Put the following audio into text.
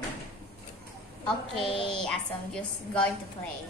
Okay, so I'm just going to play.